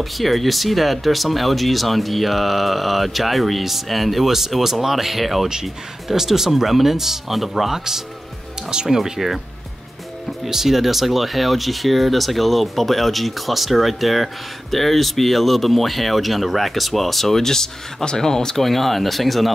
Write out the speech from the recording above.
Up here, you see that there's some algae on the gyres, and it was a lot of hair algae. There's still some remnants on the rocks. I'll swing over here. You see that there's like a little hair algae here. There's like a little bubble algae cluster right there. There used to be a little bit more hair algae on the rack as well. So it just, I was like, oh, what's going on? The things are not